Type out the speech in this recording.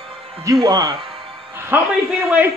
You are how many feet away?